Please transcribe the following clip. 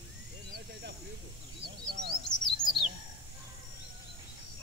Não, isso aí dá frio, pô. Não, tá na mão.